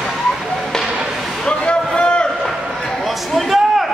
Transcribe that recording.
Go, Slow down!